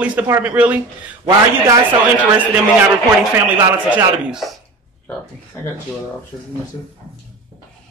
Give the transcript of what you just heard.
Police Department, really? Why are you guys so interested in me not reporting family violence and child abuse? Copy. I got two other officers in there too.